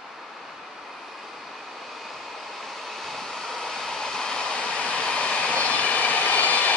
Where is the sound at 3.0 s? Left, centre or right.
Centre.